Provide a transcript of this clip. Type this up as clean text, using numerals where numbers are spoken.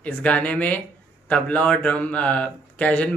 इस गाने में तबला और ड्रम कैजन।